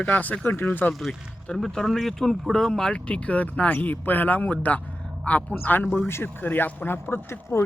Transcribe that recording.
का असं कंटिन्यू चालतोय. तर मित्रांनो, इथून पुढं माल टिकत नाही. पहिला मुद्दा, आपण अनुभवी शेतकरी, आपण हा प्रत्येक.